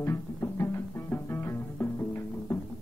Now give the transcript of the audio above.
(no speech)